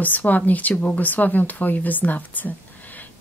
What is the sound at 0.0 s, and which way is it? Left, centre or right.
Speech, left.